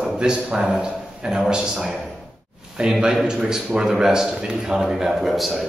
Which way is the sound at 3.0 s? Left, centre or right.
Centre.